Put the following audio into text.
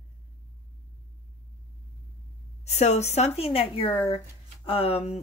So something that you're